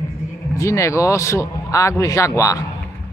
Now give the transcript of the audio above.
De negócio Agro Jaguar.